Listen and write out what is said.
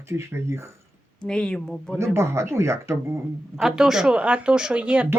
Практично їх Не їмо, бо не. небагато. Ну як то А то, що є, то.